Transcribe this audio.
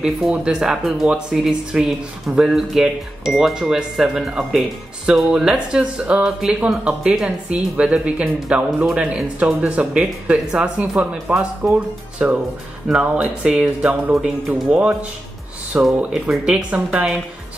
Before this Apple Watch Series 3 will get watchOS 7 update. So let's just click on update and see whether we can download and install this update. So it's asking for my passcode. So now it says downloading to watch. So it will take some time.